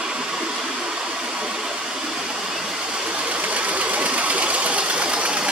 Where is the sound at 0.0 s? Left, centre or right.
Centre.